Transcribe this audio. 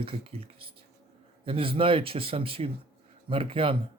Кількість. Я не знаю, чи Самсін Маркян.